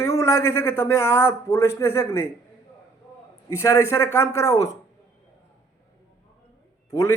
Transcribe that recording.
એવું લાગે છે કે તમે આ પોલીસને છે કે નહીં ઈશારે ઈશારે કામ કરાવો છો. પોલીસ.